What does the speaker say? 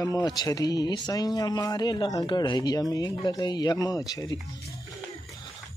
मछरी, सैया मारेला गड़ैया में गरैया मछरी।